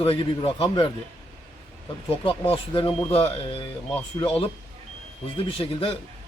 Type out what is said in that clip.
Lira gibi bir rakam verdi. Tabii toprak mahsullerinin burada mahsulü alıp hızlı bir şekilde